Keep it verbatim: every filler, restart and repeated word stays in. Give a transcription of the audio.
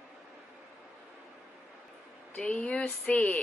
Do you see?